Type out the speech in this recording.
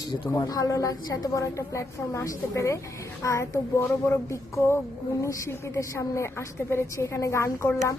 যে তোমার খুব ভালো লাগছে এত বড় একটা প্ল্যাটফর্মে আসতে পেরে, আর এত বড় বড় বিজ্ঞ গুণী শিল্পীদের সামনে আসতে পেরেছি, এখানে গান করলাম।